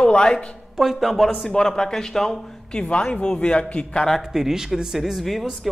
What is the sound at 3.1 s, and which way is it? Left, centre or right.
Speech, left.